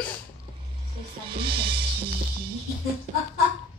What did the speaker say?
Você está bem pertinho de mim.